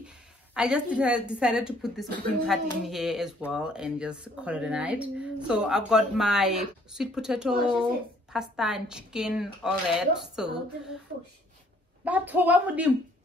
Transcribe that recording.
I just decided to put this cooking part in here as well and just call it a night. So I've got my sweet potato, pasta and chicken, all that. So batho ba Modimo.